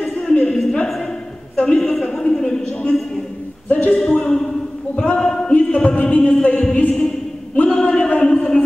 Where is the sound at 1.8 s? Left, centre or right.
Centre.